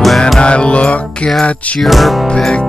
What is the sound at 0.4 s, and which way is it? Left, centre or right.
Music, left.